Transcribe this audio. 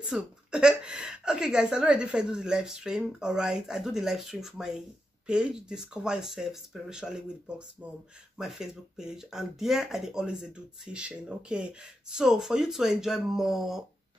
YouTube. Okay guys, I already do the live stream. All right, I do the live stream for my page, Discover Yourself Spiritually with Box Mom, my Facebook page, and there I always do teaching. Okay, so for you to enjoy more